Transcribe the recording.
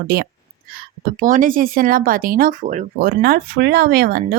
முடியும். இப்போ போன சீசன்லாம் பார்த்தீங்கன்னா ஒரு நாள் ஃபுல்லாகவே வந்து.